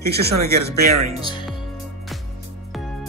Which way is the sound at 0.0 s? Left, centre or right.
Right.